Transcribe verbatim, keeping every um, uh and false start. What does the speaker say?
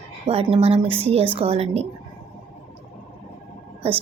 వాటిని మనం మిక్సీ చేసుకోవాలండి. ఫస్ట్.